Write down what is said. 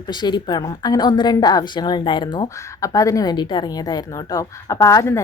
ചെർപ്പുളശ്ശേരി പോകണം. അങ്ങനെ ഒന്ന് രണ്ട് ആവശ്യങ്ങളുണ്ടായിരുന്നു. അപ്പോൾ അതിന് വേണ്ടിയിട്ട് ഇറങ്ങിയതായിരുന്നു കേട്ടോ. അപ്പോൾ ആദ്യം തന്നെ.